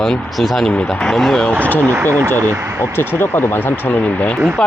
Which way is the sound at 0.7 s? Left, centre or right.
Centre.